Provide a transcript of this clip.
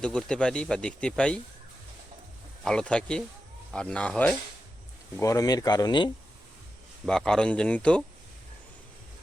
করতে পারি বা দেখতে পাই, ভালো থাকে। আর না হয় গরমের কারণে বা কারণজনিত।